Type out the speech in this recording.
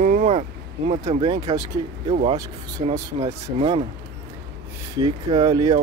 Uma também que eu acho que funciona aos finais de semana, fica ali ao